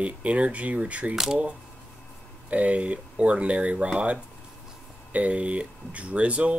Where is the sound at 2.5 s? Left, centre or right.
Right.